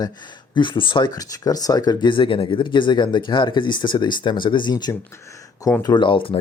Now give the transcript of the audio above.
Güçlü Psyker çıkar. Psyker gezegene gelir. Gezegendeki herkes istese de istemese de Tzeentch'in kontrolü altına.